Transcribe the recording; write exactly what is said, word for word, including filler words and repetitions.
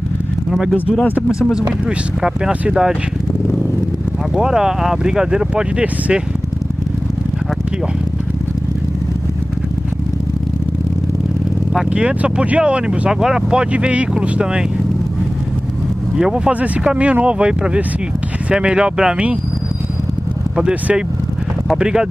Meu nome é Gus Durazzo, está começando mais um vídeo do Escape na Cidade. Agora a Brigadeiro pode descer. Aqui, ó. Aqui antes só podia ônibus, agora pode veículos também. E eu vou fazer esse caminho novo aí pra ver se, se é melhor pra mim. Pra descer aí a Brigadeiro.